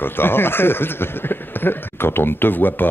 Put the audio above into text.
Content. Quand on ne te voit pas.